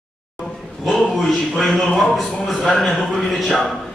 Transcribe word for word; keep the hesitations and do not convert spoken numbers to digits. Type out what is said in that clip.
Головуючий проігнорував письмове звернення групи вінничан.